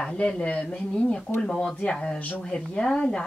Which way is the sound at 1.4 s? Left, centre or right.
Centre.